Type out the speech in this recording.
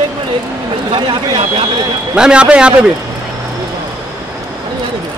Ma'am यहाँ पे भी।